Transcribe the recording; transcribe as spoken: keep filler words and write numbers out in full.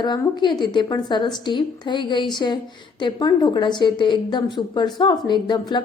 કરવા મૂકી હતી તે પણ સરસ સ્ટીમ થઈ ગઈ છે. તે પણ ઢોકળા છે તે એકદમ સુપર સોફ્ટ ને એકદમ ફ્લફી.